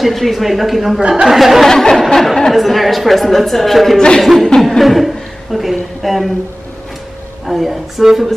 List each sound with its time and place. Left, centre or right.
0.0 s a woman's voice: centre
1.0 s speech: centre
1.3 s a woman's voice: centre
1.7 s a woman's voice: centre
7.4 s a woman's voice: centre